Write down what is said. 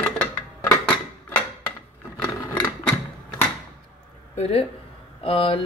ഒരു